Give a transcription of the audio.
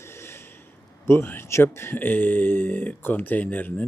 Bu çöp konteynerinin.